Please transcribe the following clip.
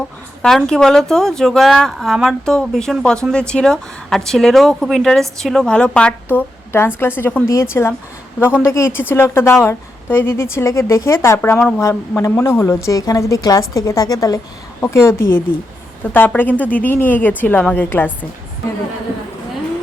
কারণ কি বলো তো, যোগা আমার তো ভীষণ পছন্দের ছিল, আর ছেলেরও খুব ইন্টারেস্ট ছিল, ভালো পারতো। ডান্স ক্লাসে যখন দিয়েছিলাম তখন থেকে ইচ্ছে ছিল একটা দেওয়ার। তো এই দিদির ছেলেকে দেখে তারপরে আমার মানে মনে হলো যে এখানে যদি ক্লাস থেকে থাকে তাহলে ওকেও দিয়ে দিই। তো তারপরে কিন্তু দিদিই নিয়ে গেছিলো আমাকে ক্লাসে।